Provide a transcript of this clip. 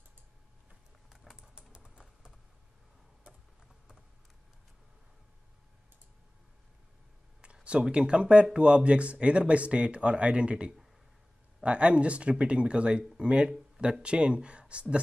So we can compare two objects either by state or identity. I'm just repeating because I made that change. The